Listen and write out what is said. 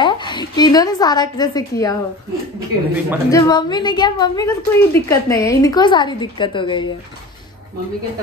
कि इन्होंने सारा जैसे किया हो। जब मम्मी ने किया, मम्मी को तो कोई दिक्कत नहीं है, इनको सारी दिक्कत हो गई है। मम्मी के।